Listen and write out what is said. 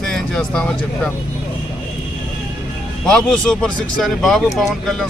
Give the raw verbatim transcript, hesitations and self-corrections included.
ఏం చేస్తామో చెప్పాము. బాబు సూపర్ సిక్స్ అని బాబు పవన్ కళ్యాణ్.